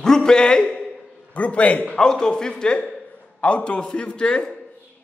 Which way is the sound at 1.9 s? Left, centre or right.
Centre.